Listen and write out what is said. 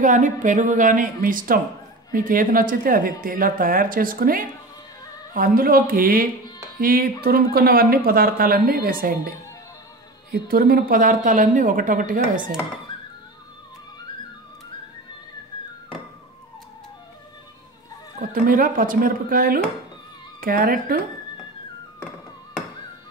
కానీ పెరుగు కానీ మీ ఇష్టం, మీకు ఏది నచ్చితే అది ఇలా తయారు చేసుకుని అందులోకి ఈ తురుముకున్నవన్నీ పదార్థాలన్నీ వేసేయండి. ఈ తురిమిన పదార్థాలన్నీ ఒకటొకటిగా వేసేయండి. కొత్తిమీర, పచ్చిమిరపకాయలు, క్యారెట్.